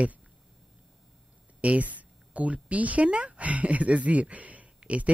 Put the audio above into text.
Es culpígena, es decir, este